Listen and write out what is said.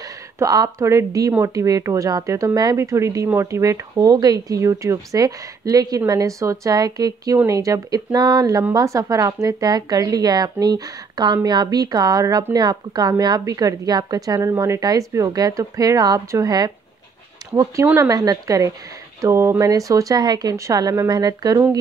तो आप थोड़े डीमोटिवेट हो जाते हो। तो मैं भी थोड़ी डीमोटिवेट हो गई थी यूट्यूब से, लेकिन मैंने सोचा है कि क्यों नहीं, जब इतना लंबा सफ़र आपने तय कर लिया है अपनी कामयाबी का और रब ने आपको कामयाब भी कर दिया, आपका चैनल मोनेटाइज भी हो गया, तो फिर आप जो है वो क्यों ना मेहनत करें। तो मैंने सोचा है कि इंशाल्लाह मैं मेहनत करूँगी।